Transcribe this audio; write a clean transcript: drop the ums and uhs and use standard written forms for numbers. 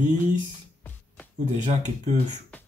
Ou des gens qui peuvent